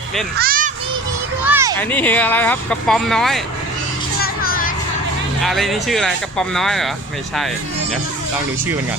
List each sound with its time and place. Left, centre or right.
0.3 s children playing: right
1.5 s a sound: centre
1.8 s speech: centre
4.2 s children playing: left
5.4 s speech: centre